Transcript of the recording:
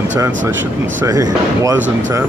Intense. I shouldn't say was intense.